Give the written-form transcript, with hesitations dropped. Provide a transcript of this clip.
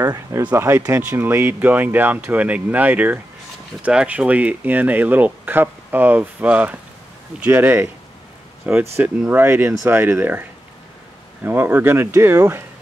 There's the high tension lead going down to an igniter. It's actually in a little cup of JetA. So it's sitting right inside of there. And what we're going to do